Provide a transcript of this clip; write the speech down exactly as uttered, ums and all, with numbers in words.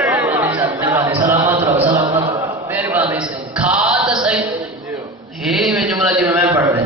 मेहरबानी, सलामत रहो, सलामत रहो, मेहरबानी से खा तो सही। ही में जुमला जी मैं पढ़ रहा।